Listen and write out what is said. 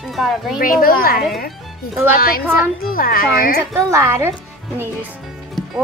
We got a rainbow ladder. He The leprechaun climbs up the ladder. Climbs up the ladder, and he just.